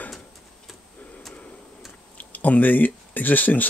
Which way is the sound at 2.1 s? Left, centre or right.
Left.